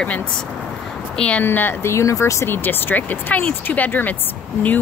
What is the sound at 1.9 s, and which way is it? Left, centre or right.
Speech, left.